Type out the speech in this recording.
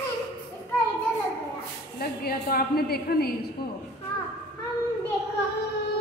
इसका इधर लग गया। लग गया तो आपने देखा नहीं उसको? हाँ, हम देखा।